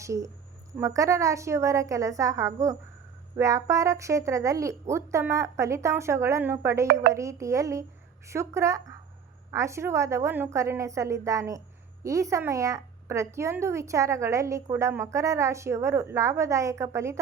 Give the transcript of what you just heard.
ಮಕರ ರಾಶಿಯವರ ಕೆಲಸ ಹಾಗೂ ವ್ಯಾಪಾರ ಕ್ಷೇತ್ರದಲ್ಲಿ ಉತ್ತಮ ಫಲಿತಾಂಶಗಳನ್ನು ಪಡೆಯುವ ರೀತಿಯಲ್ಲಿ ಶುಕ್ರ ಆಶೀರ್ವಾದವನ್ನು ಕರುಣಿಸಲಿದ್ದಾನೆ. ಈ ಸಮಯ ಪ್ರತಿಯೊಂದು ವಿಚಾರಗಳಲ್ಲಿ ಕೂಡ ಮಕರ ರಾಶಿಯವರು ಲಾಭದಾಯಕ ಫಲಿತಾಂಶ.